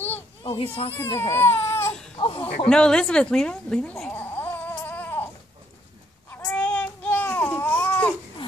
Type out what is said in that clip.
Oh, he's talking to her. No, Elizabeth, leave it. Leave it there.